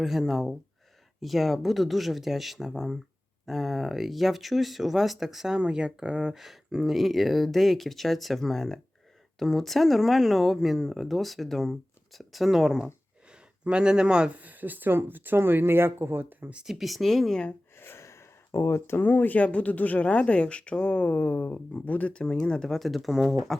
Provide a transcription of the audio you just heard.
Оригінал. Я буду дуже вдячна вам. Я вчусь у вас так само, як деякі вчаться в мене. Тому це нормально, обмін досвідом, це норма. В мене нема в цьому ніякого там стіснення. От, тому я буду дуже рада, якщо будете мені надавати допомогу. А